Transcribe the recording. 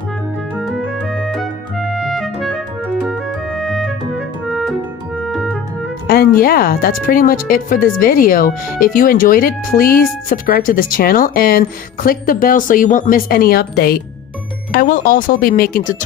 And yeah, that's pretty much it for this video. If you enjoyed it, please subscribe to this channel and click the bell so you won't miss any update. I will also be making tutorials.